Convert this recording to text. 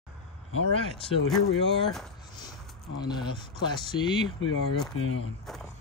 All right, so here we are on Class C. We are up in on